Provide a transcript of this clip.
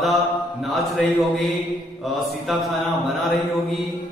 नाच रही होगी, सीता खाना बना रही होगी।